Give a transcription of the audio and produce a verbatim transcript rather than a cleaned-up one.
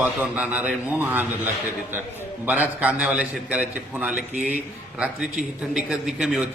वातावरण राहणार आहे, म्हणून हा अंदाज लक्षात येतं. बऱ्याच कांद्यावाल्या शेतकऱ्याचे फोन आले की रात्रीची ही थंडी कधी कमी होती.